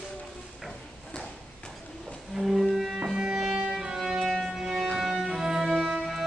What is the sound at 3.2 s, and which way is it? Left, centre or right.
Music, centre.